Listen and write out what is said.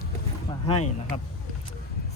มาให้นะครับ